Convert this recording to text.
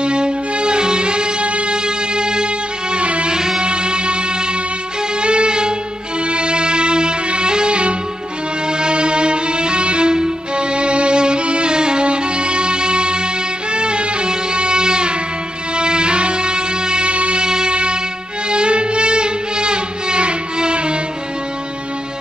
(no speech)